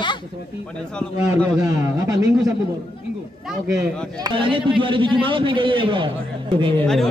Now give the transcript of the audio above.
Luar biasa. Kapan? Minggu Sabtu, Bro? Minggu. Oke. Kayaknya 7 hari 7 malam nih kayaknya ya, Bro. Oke.